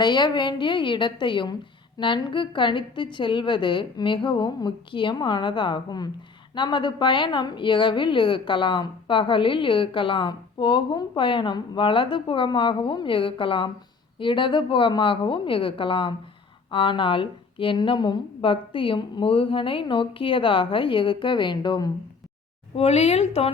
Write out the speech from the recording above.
அடைய வேண்டிய இடத்தையும் நன்கு கணித்து செல்வது மிகவும் முக்கியமானதாகும். நமது பயணம் இரவில் இருக்கலாம், பகலில் இருக்கலாம், போகும் பயணம் வலது புறமாகவும் இருக்கலாம், இடது புறமாகவும் இருக்கலாம். ஆனால் எண்ணமும் பக்தியும் முருகனை நோக்கியதாக இருக்க வேண்டும். ஒளியில்.